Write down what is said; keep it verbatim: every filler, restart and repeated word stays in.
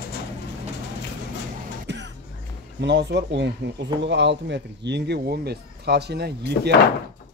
Мынаусы бар, uzunluğu altı metr, enge on beş, толщина екі жарым.